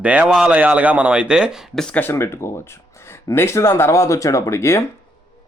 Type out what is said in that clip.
దేవాలయాలుగా మనం అయితే డిస్కషన్ పెట్టుకోవచ్చు. నెక్స్ట్ దాని తర్వాత వచ్చేటప్పటికి